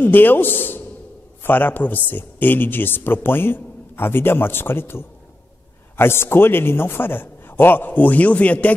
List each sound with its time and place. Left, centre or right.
0.0 s a man's voice: left